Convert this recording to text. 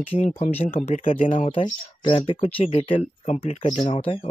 Information complete कर देना होता है और यहाँ पे कुछ डिटेल कंप्लीट कर देना होता है।